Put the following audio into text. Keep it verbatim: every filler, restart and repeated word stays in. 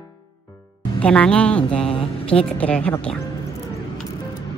대망의 이제 비닐뜯기를 해볼게요.